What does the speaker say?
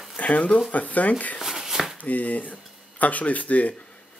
Handle, I think. Actually, it's the